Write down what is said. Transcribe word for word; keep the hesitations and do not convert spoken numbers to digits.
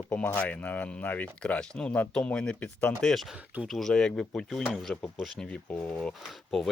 Допомагає на- навіть краще. Ну, на тому і не підстантиш. Тут уже якби по тюні, вже по поршневі по, по.